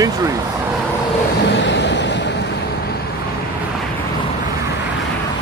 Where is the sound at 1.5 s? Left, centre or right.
Left.